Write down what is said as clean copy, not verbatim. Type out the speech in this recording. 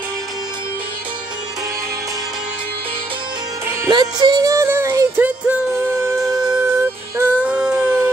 街が泣いてた。